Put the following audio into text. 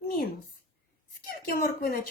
Мінус. Скільки морквиночок?